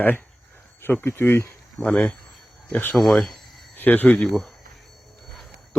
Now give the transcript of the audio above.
সব কিছুই মানে এক সময় শেষ হয়ে যাব।